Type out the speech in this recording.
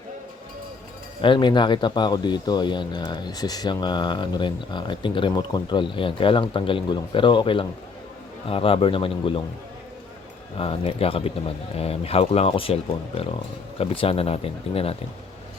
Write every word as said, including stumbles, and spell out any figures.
Ayan, may nakita pa ako dito. Ayan, uh, isa siyang uh, ano rin, uh, I think remote control. Ayan, kaya lang tanggalin gulong. Pero okay lang, uh, rubber naman yung gulong. Uh, kakabit naman. Eh, may hawak lang ako cellphone, pero kabit sana natin. Tingnan natin.